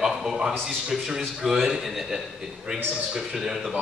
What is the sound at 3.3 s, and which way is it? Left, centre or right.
Speech, centre.